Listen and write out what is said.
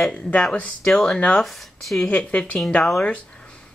That was still enough to hit $15.